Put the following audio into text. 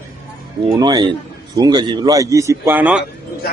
ผู้น้อย สูงก็สิ 120 กว่าเนาะ